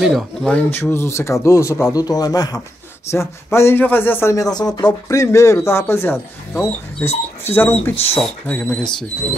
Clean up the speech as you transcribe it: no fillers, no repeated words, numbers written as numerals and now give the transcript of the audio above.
Melhor. Lá a gente usa o secador, o soprador, então lá é mais rápido, certo? Mas a gente vai fazer essa alimentação natural primeiro, tá, rapaziada? Então, eles fizeram um pit stop, né? Como é que eles ficam?